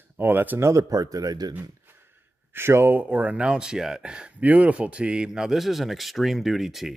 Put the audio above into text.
Oh, that's another part that I didn't show or announce yet. Beautiful tee. Now, this is an extreme duty tee.